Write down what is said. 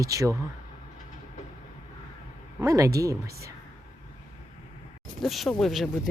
Нічого. Ми надіємося. Ну що, ми вже будемо?